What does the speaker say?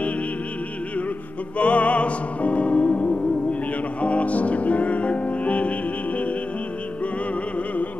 Was du mir hast gegeben.